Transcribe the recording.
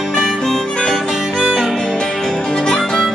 (no speech)